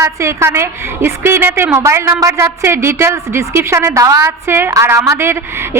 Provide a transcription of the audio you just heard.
আছে এখানে স্ক্রিনেতে mobile number যাচ্ছে, ডিটেলস ডিসক্রিপশানে দেওয়া আছে। আর আমাদের।